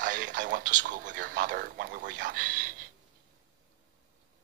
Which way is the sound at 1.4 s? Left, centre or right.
Right.